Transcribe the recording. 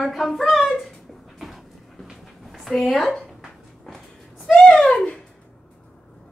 Come front. Stand. Spin.